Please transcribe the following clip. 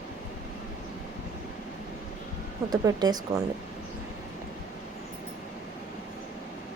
మూత పెట్టేసుకోండి.